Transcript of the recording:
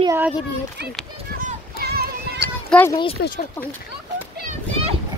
आगे भी है थोड़ी। गाइस मैं इस पे चढ़ता हूँ।